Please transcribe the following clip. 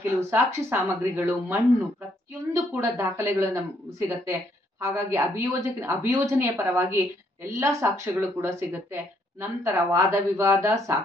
ಕೆಲವು ಸಾಕ್ಷಿ ಸಾಮಗ್ರಿಗಳು, ಮಣ್ಣು, ಪ್ರತಿಯೊಂದು ಕೂಡ ದಾಖಲೆಗಳು ಸಿಗತ್ತೆ. ಹಾಗಾಗಿ ಅಭಿಯೋಜನೆಯ ಪರವಾಗಿ ಎಲ್ಲ ಸಾಕ್ಷ್ಯಗಳು ಕೂಡ ಸಿಗುತ್ತೆ. ನಂತರ ವಾದ ವಿವಾದ,